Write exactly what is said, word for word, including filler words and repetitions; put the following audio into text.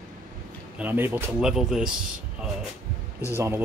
And I'm able to level this. Uh, this is on a little